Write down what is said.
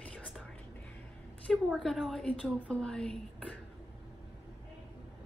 Video started. She been working on her intro for like.